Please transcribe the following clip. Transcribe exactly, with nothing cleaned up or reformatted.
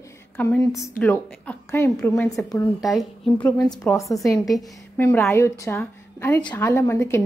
కమెంట్స్లో అక్క ఇంప్రూవ్మెంట్స్ ఎప్పుడు ఉంటాయి, ఇంప్రూవ్మెంట్స్ ప్రాసెస్ ఏంటి, మేము రాయొచ్చా అని చాలామందికి.